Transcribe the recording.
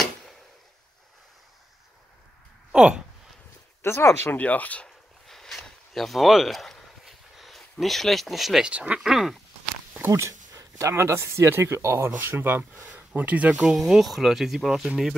Oh, das waren schon die 8. Jawohl. Nicht schlecht, nicht schlecht. Gut, dann mal, das ist die Artikel. Oh, noch schön warm. Und dieser Geruch, Leute, hier sieht man auch den Nebel.